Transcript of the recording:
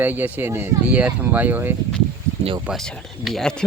આવી ગયા છે અને દી હાથમાં આવ્યો છે. જો પાછળ દી હાથ.